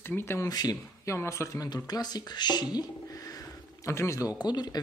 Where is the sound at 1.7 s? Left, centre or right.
Left.